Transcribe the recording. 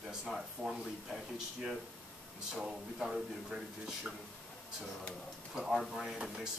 That's not formally packaged yet. And so we thought it would be a great addition to put our brand and mix